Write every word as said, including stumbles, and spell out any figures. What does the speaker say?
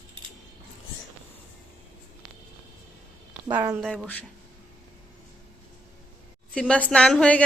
বারান্দায় বসে। সিম্বা স্নান হয়ে গেছে।